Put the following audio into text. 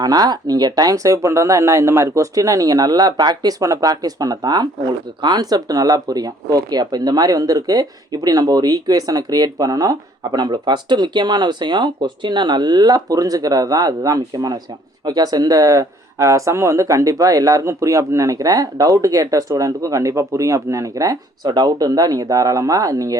ஆனால் நீங்கள் time save பண்ணுறதா என்ன, இந்த மாதிரி கொஸ்டினை நீங்கள் நல்லா ப்ராக்டிஸ் பண்ண ப்ராக்டிஸ் பண்ண தான் உங்களுக்கு கான்செப்ட் நல்லா புரியும். ஓகே, அப்போ இந்த மாதிரி வந்திருக்கு, இப்படி நம்ம ஒரு ஈக்குவேஷனை க்ரியேட் பண்ணணும். அப்போ நம்மளுக்கு ஃபஸ்ட்டு முக்கியமான விஷயம் கொஸ்டினை நல்லா புரிஞ்சுக்கிறது தான். அதுதான் முக்கியமான விஷயம். ஓகே, ஸோ இந்த சம் வந்து கண்டிப்பாக எல்லாருக்கும் புரியும் அப்படின்னு நினைக்கிறேன். டவுட்டு கேட்ட ஸ்டூடெண்ட்டுக்கும் கண்டிப்பாக புரியும் அப்படின்னு நினைக்கிறேன். ஸோ டவுட் இருந்தால் நீங்கள் தாராளமாக நீங்கள்.